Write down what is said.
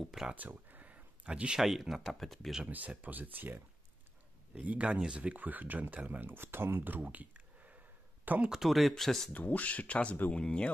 Współpracę. A dzisiaj na tapet bierzemy sobie pozycję Liga Niezwykłych Dżentelmenów, tom drugi. Tom, który przez dłuższy czas był